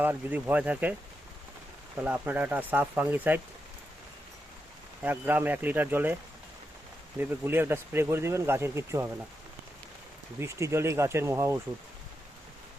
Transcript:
আর যদি ভয় থাকে তাহলে আপনারা একটা সাফ ফাঙ্গিসাইড 1 গ্রাম 1 লিটার জলে মেপে গুলিয়ে একটা স্প্রে করে দিবেন, গাছের কিচ্ছু হবে না। বৃষ্টি জলই গাছের মহা ওষুধ।